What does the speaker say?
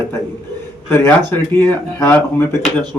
घेता येईल. तर ह्यासाठी ह्या होमिओपॅथीच्या.